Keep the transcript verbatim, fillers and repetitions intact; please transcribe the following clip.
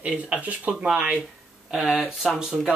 Is I've just plugged my uh, Samsung Galaxy.